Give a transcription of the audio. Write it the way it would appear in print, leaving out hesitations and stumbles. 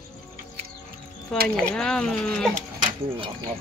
Phơi nhìn nó.